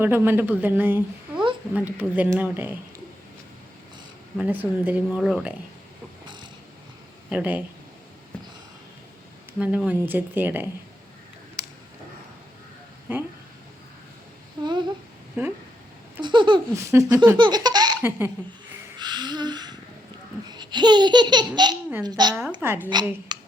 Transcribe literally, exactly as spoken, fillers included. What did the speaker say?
എവിടെ ഉമ്മന്റെ പുതണ്ണ്? ഉമ്മന്റെ പുതണ്ണ് എവിടെ? ഉമ്മന്റെ സുന്ദരി മോളെവിടെ? എവിടെ ഉമ്മന്റെ മൊഞ്ചത്തി എവിടെ? ഏ? ഉം? എന്താ പല്ല്?